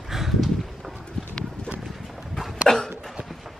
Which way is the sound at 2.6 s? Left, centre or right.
Centre.